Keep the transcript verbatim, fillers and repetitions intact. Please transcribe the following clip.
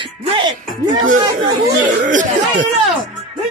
Rick, you don't like your Rick. Up.